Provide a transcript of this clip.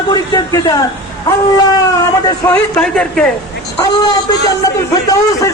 নাগরিকদেরকে দেন। আল্লাহ আমাদের শহীদ ভাইদেরকে আল্লাহ আপনি জান্নাতুল ফেরদাউসের।